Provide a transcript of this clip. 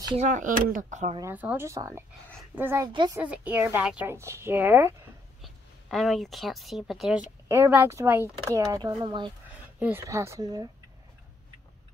He's not in the car now, so I'll just on it. There's like, this is airbags right here. I know you can't see, but there's airbags right there. I don't know why there's passenger.